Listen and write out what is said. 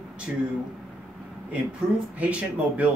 To improve patient mobility.